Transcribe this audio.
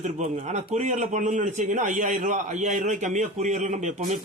எடுத்துட்டு போங்க. ஆனால் கொரியரில் பண்ணணும்னு நினச்சிங்கன்னா 5000 ரூபா, 5000 ரூபாய்க்கு கம்மியாக கொரியரில் நம்ம எப்பவுமே.